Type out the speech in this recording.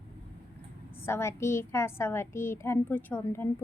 สวัสดีค่ะ สวัสดีท่านผู้ชมท่าน